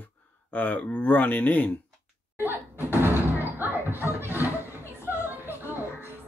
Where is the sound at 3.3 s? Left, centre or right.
Right.